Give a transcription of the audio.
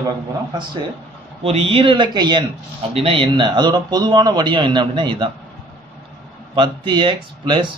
பார்க்க போகிறோம். ஃபஸ்ட்டு ஒரு ஈரிலக்க எண் அப்படின்னா என்ன, அதோட பொதுவான வடிவம் என்ன அப்படின்னா இதுதான். 10x plus.